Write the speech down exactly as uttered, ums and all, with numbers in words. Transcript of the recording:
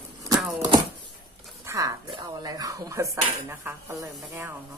เอา ถาดหรือเอาอะไรออกมาใส่นะคะ ก็เลยไม่ได้เอาเนาะ